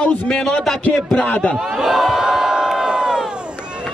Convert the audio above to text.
Os menor da quebrada.